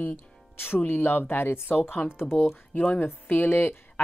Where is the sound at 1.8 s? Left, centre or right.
Left.